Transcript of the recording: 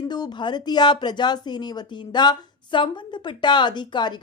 ಎಂದು ಭಾರತೀಯ ಪ್ರಜಾಸೇನೆ ವತಿಯಿಂದ ಸಂಬಂಧಪಟ್ಟ ಅಧಿಕಾರಿಗಳು.